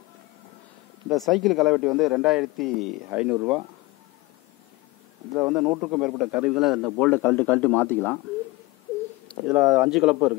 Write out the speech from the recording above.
இந்த சைக்கிள் களைவெட்டி வந்து 2500 ரூபா. இதில் வந்து 100க்கும் மேற்பட்ட கருவிகளை இந்த போல்டை கழட்டி கழட்டி மாற்றிக்கலாம். இதில் 5 கலப்பு இருக்குது.